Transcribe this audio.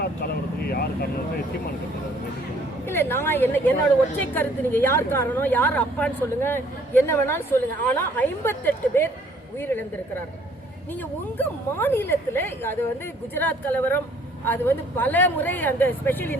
கலவரத்துக்கு யார் காரணம் சீமான் கேட்டார். இல்ல, நான் என்னோட ஒற்றை கருத்து, நீங்க யார் காரணம் யார் அப்பான்னு சொல்லுங்க, என்ன வேணாலும் சொல்லுங்க. ஆனா 58 பேர் உயிரிழந்திருக்கிறார்கள். நீங்க உங்க மாநிலத்துல அது வந்து குஜராத் கலவரம், அது வந்து பல முறை அந்த ஸ்பெஷல்.